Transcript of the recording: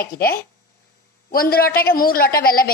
ಹಾಕಿದೆ. ಒಂದು ಲೋಟಕ್ಕೆ 3 ಲೋಟ ಬೆಲ್ಲ.